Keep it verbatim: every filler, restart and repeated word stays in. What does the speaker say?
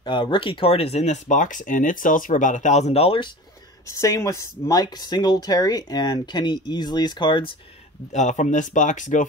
Uh, rookie card is in this box, and it sells for about a thousand dollars. Same with Mike Singletary and Kenny Easley's cards uh, from this box go.